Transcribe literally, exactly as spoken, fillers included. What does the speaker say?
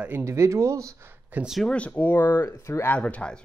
individuals, consumers, or through advertisers.